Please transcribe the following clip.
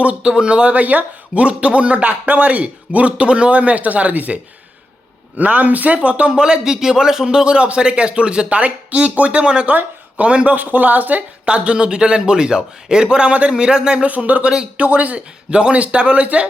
গুরুত্বপূর্ণভাবে ভাইয়া গুরুত্বপূর্ণ ডাকটা মারি গুরুত্বপূর্ণভাবে ম্যাচটা সারে দিছে। নামছে প্রথম বলে, দ্বিতীয় বলে সুন্দর করে অফসাইডে ক্যাচ তুলে দিছে। তারে কি কইতে মনে কয়, কমেন্ট বক্স খোলা আছে, তার জন্য দুইটা লাইন বলি যাও। এরপর আমাদের মিরাজ নামলো সুন্দর করে একটু করে যখন স্টেবল হয়েছে।